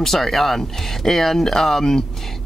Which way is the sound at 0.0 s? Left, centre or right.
Centre.